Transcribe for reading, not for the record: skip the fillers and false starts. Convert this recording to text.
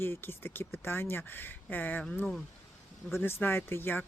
Є якісь такі питання, ну, ви не знаєте, як.